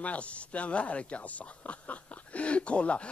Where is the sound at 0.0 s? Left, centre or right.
Left.